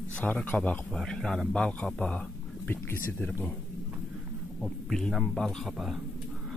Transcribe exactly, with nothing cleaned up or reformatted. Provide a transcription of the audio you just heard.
Sarı kabak var. Yani bal kabağı bitkisidir bu. O bilinen bal kabağı.